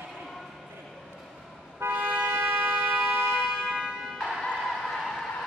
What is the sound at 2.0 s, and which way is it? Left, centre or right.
Music, right.